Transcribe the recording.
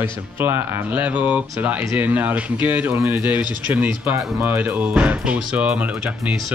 Nice and flat and level. So that is in now, looking good. All I'm going to do is just trim these back with my little pull saw, my little Japanese saw.